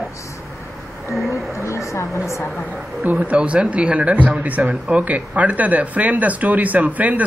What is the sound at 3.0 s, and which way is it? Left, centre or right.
Speech, right.